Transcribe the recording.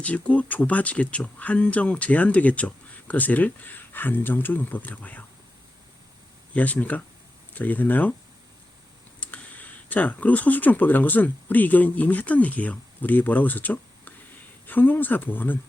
지고 좁아지겠죠. 한정 제한되겠죠. 그래서 얘를 한정적 용법이라고 해요. 이해하십니까? 자, 이해됐나요? 자, 그리고 서술적 용법이란 것은 우리 이거 이미 했던 얘기예요. 우리 뭐라고 했었죠? 형용사 보어는